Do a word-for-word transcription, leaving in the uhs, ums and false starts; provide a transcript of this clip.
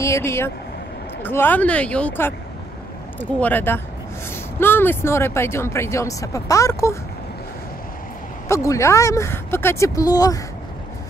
Главная елка города. Ну а мы с Норой пойдем пройдемся по парку, погуляем, пока тепло.